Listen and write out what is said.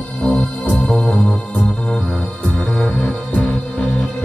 (no speech)